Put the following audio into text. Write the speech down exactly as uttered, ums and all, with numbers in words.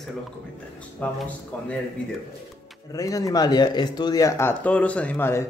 En los comentarios. Vamos con el video. El reino Animalia estudia a todos los animales.